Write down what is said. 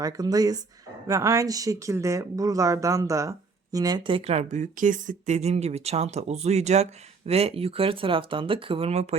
Farkındayız. Ve aynı şekilde buralardan da yine tekrar büyük kestik. Dediğim gibi çanta uzayacak ve yukarı taraftan da kıvırma payı.